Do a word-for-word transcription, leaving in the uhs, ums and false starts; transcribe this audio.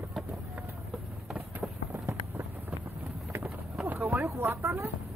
Wah, kamu kuatan ya.